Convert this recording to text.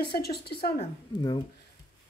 They said justice on them? No.